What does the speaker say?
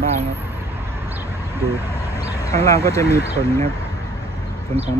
มากครับ ดู ข้างล่างก็จะมีผลนะครับ ผลของ